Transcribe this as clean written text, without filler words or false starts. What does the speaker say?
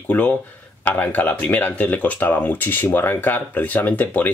Vehículo arranca la primera. Antes le costaba muchísimo arrancar, precisamente por